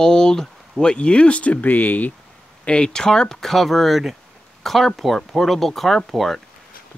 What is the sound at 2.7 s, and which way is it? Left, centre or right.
Speech, centre.